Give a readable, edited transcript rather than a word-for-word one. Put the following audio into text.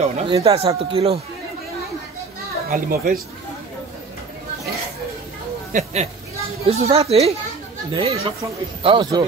Minta 1 kilo. Halt mal fest. Bist du fertig? Nee, ich hab schon. Oh, so.